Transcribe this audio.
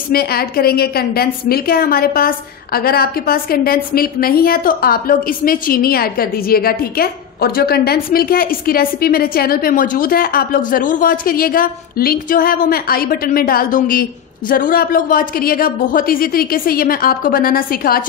इसमें ऐड करेंगे condense milk है हमारे पास। अगर आपके पास कंडेंस मिल्क नहीं है तो आप लोग इसमें चीनी ऐड कर दीजिएगा, ठीक है। और जो कंडेंस मिल्क है इसकी रेसिपी मेरे चैनल पे मौजूद है, आप लोग जरूर वॉच करिएगा। लिंक जो है वो मैं आई बटन में डाल दूंगी, जरूर आप लोग वॉच करिएगा। बहुत इजी तरीके से ये मैं आपको बनाना सिखा।